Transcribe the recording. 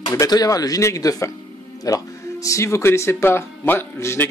Il va bientôt y avoir le générique de fin. Alors, si vous connaissez pas, moi, le générique